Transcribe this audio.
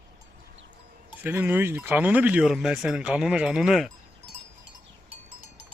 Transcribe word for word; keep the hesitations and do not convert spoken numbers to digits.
Senin kanını biliyorum ben senin kanını kanını.